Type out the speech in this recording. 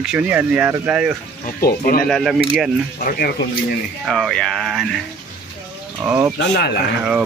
Action yan, yari tayo. Opo. Hindi nalalamig yan. Parang aircon din yan eh. Oh, yan. Op. Nalala. Oh.